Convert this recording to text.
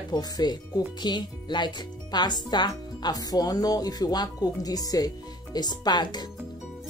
Of cooking like pasta, afono. If you want cook this spag.